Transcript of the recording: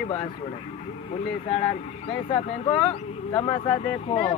बात सुने। पुलिस वाला पैसा फेंको, तमाशा देखो।